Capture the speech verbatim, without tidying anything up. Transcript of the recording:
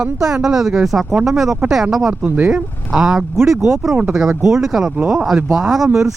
అంతా ఎండలేదు గైస్, ఆ కొండ మీద ఒక్కటే ఎండ పడుతుంది. ఆ గుడి గోపురం ఉంటది కదా గోల్డ్ కలర్ లో, అది బాగా మెరుస్తుంది.